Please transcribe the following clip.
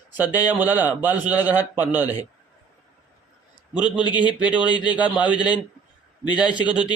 सध्या या मुलाला बालसुधारगृहात पाठवण्यात आले आहे. मृत मुलगी ही पेठवडगाव येथील एका महाविद्यालयीन विद्यालयात शिकत होती.